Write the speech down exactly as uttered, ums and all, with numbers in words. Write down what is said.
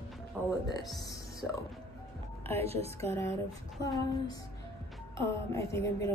all of this. So I just got out of class. Um, I think I'm gonna